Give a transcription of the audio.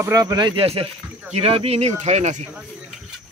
Para banai di ase. Kira bi eni uthai na ase.